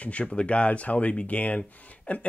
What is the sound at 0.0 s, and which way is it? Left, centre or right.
Speech, left.